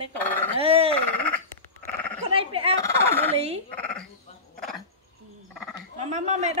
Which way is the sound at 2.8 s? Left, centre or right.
Centre.